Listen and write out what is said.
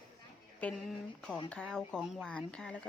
เป็นของคาวของหวานค่ะแล้วก็